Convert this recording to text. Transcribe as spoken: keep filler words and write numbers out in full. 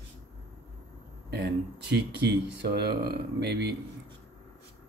And cheeky, so maybe.